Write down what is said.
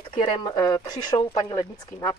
Kerym prziszoł, panie Lednicki, na